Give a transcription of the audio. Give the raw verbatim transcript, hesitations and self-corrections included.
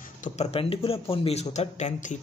तो perpendicular upon base होता है टेन थीटा।